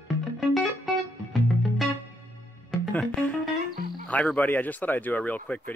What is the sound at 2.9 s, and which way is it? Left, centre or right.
Speech, left.